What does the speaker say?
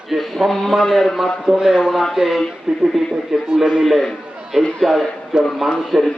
যে সম্মানের মাধ্যমে ওনাকে এই পৃথিবী থেকে তুলে নিলেন, এইটা একজন মানুষের।